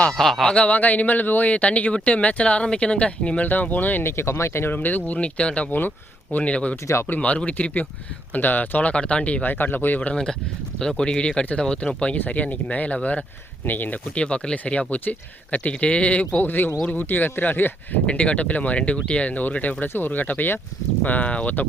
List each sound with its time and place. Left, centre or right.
0.1 s speech: centre
0.4 s speech: left
4.0 s speech: left
4.7 s speech: left
8.9 s speech: left
10.8 s speech: centre
12.1 s speech: left
13.7 s speech: left
14.2 s speech: left
16.4 s speech: left
18.0 s speech: left